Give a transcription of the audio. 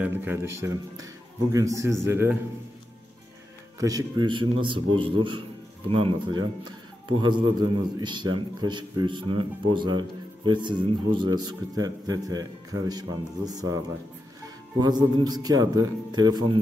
Değerli kardeşlerim, bugün sizlere kaşık büyüsü nasıl bozulur bunu anlatacağım. Bu hazırladığımız işlem kaşık büyüsünü bozar ve sizin huzura sükunete karışmanızı sağlar. Bu hazırladığımız kağıdı telefon